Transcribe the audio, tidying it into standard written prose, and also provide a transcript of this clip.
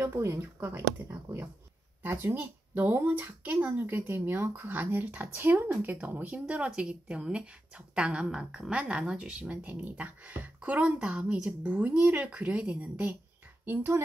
보이는 효과가 있더라고요. 나중에 너무 작게 나누게 되면 그 안에를 다 채우는 게 너무 힘들어지기 때문에 적당한 만큼만 나눠주시면 됩니다. 그런 다음에 이제 무늬를 그려야 되는데 인터넷